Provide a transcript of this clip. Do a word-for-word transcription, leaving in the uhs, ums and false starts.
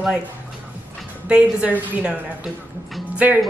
Like, they deserve to be known after very well.